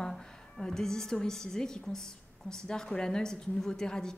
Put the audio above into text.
déshistoricisée, qui considère que la noise est une nouveauté radicale.